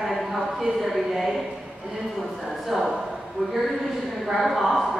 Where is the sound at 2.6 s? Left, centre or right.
Centre.